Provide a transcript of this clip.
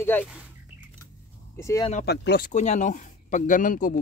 Guys. Kasi ano, pag close ko niya, no, pag ganun ko.